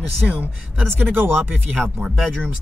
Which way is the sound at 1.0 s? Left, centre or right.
Right.